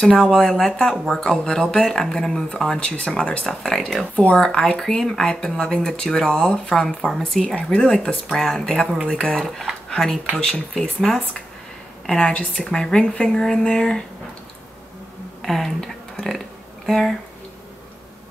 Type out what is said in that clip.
So now while I let that work a little bit, I'm gonna move on to some other stuff that I do. For eye cream, I've been loving the Do It All from Farmacy. I really like this brand. They have a really good honey potion face mask. And I just stick my ring finger in there and put it there.